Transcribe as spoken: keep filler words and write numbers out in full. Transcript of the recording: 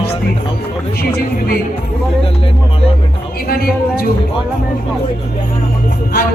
আসতে সেজে উঠবে এবারের পুজো। আলো।